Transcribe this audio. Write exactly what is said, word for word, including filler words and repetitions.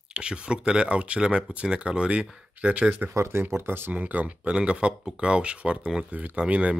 Și fructele au cele mai puține calorii și de aceea este foarte important să mâncăm. Pe lângă faptul că au și foarte multe vitamine,